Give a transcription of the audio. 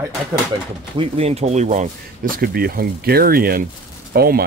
I could have been completely and totally wrong. This could be Hungarian. Oh my.